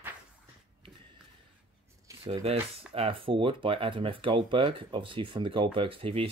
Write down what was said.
So there's our foreword by Adam F. Goldberg, obviously from the Goldbergs TV.